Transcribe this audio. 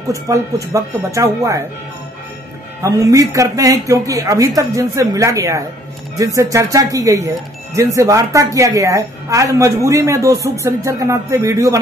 कुछ पल कुछ वक्त बचा हुआ है। हम उम्मीद करते हैं, क्योंकि अभी तक जिनसे मिला गया है, जिनसे चर्चा की गई है, जिनसे वार्ता किया गया है, आज मजबूरी में दो सुख शनिचर के नाते वीडियो।